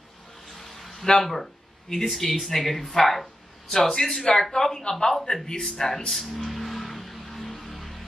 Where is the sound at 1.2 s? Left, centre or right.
Centre.